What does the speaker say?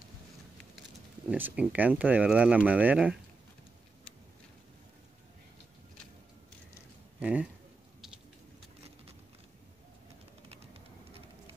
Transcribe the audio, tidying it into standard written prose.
Les encanta de verdad la madera.